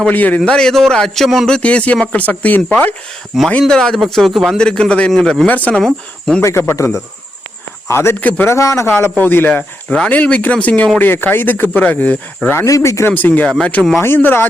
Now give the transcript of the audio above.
வெளியேறியிருந்தார். ஏதோ ஒரு அச்சம் ஒன்று தேசிய மக்கள் சக்தியின் பால் மஹிந்த ராஜபக்சவுக்கு வந்திருக்கின்றது என்கின்ற விமர்சனமும் முன்வைக்கப்பட்டிருந்தது. அதற்கு பிறகான காலப்பகுதியில் ரணில் விக்ரமசிங்கனுடைய கைதுக்கு பிறகு ரணில் விக்ரமசிங்க மற்றும் மஹிந்த.